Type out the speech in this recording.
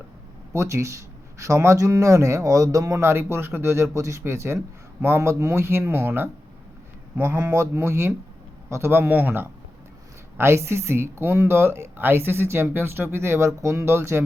25 সমাজ উন্নয়নে অদম্য নারী পুরস্কার 2025 পেয়েছেন মোহাম্মদ মুহিন মোহনা, মোহাম্মদ মুহিন অথবা মোহনা। আইসিসি কোন দল, আইসিসি চ্যাম্পিয়ন্স ট্রফিতে এবার কোন দল?